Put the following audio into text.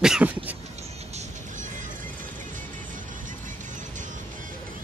(no speech)